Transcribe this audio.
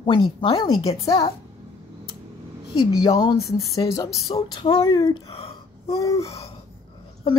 When he finally gets up, he yawns and says, "I'm so tired. I'm